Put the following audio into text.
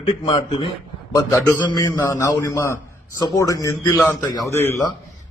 Critic ಮಾಡ್ತೀವಿ, but that doesn't mean ನಾವು ನಿಮ್ಮ ಸಪೋರ್ಟ್ ನಿಂತಿಲ್ಲ ಅಂತ ಯಾವುದೇ ಇಲ್ಲ.